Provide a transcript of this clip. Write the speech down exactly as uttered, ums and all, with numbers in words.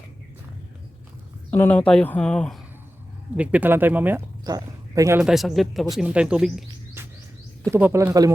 Ano na tayo? Uh, ligpit na lang tayo mamaya. Ka- Pahinga lang tayo saglit tapos inom tayong tubig. Ito pa pala, nakalimutan.